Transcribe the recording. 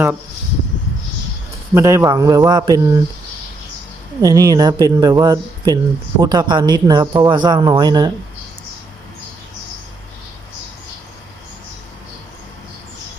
ครับ ไม่ได้หวังแบบว่าเป็น ไอ้นี่นะ เป็นแบบว่าเป็นพุทธพาณิชย์นะครับ เพราะว่าสร้างน้อยนะ